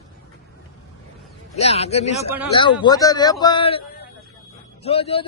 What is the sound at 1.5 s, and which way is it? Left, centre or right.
A man's voice, centre.